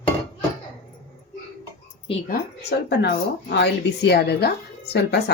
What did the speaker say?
ಈಗ ಸ್ವಲ್ಪ ನಾವು ಆಯಿಲ್ ಬಿಸಿ ಆದಾಗ ಸ್ವಲ್ಪ.